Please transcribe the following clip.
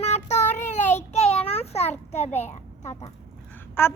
കാണാത്തവർ ലൈക്ക് ചെയ്യണം, സബ്സ്ക്രൈബ് ചെയ്യണം. താത്ത.